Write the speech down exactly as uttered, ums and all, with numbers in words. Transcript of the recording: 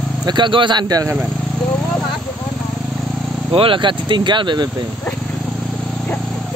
Lah gak gawa sandal sampean. Gawa Mas ono. Oh, lah gak ditinggal B P P.